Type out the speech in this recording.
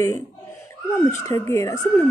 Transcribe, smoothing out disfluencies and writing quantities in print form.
Oba mukitegeera, si buli.